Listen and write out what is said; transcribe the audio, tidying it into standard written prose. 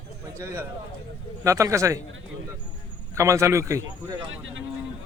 45,000. दाताल कसं आहे? कामाला चालू आहे काही? पुऱ्या कामाला.